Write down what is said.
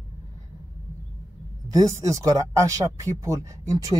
This is going to usher people into